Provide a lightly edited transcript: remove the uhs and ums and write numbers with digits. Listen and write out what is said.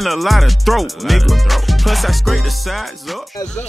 A lot of throat, nigga. Plus I scrape the sides up.